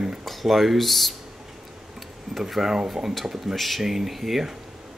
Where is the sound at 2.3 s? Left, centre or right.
Centre.